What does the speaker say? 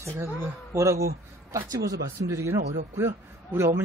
제가 지금 뭐라고 딱 집어서 말씀드리기는 어렵고요. 우리 어머니.